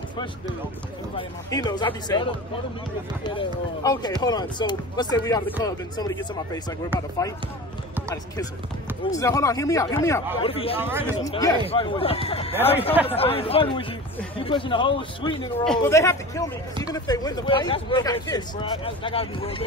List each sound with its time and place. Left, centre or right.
1.1 s speech: centre
3.3 s speech: centre
9.0 s speech: centre
10.8 s speech: centre
11.2 s speech: centre
15.6 s speech: centre